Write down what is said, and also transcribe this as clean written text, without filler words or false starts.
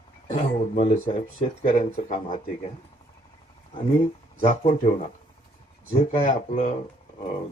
उदमले साहेब, शेतकऱ्यांचं काम हाती घ्या आणि झाकून ठेवू नका. जे काय आपलं.